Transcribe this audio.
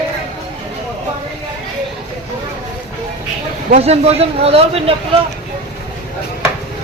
বসেন বসেন, খাওয়া দাওয়া করবেন না আপনারা?